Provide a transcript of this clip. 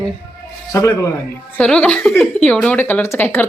सगळे कलर आणले. सर्व का? एवढे मोठे कलरचं काय करता?